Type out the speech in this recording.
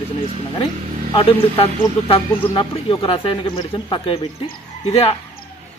Medicine వేసుకున్నాం. కానీ automatic తగ్గుకుంటూ తగ్గుకుంటున్నప్పుడు ఈ యొక్క రసాయనిక మెడిసిన్ పక్కకు పెట్టి ఇదే.